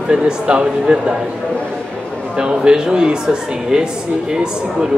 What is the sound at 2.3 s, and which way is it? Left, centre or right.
Speech, centre.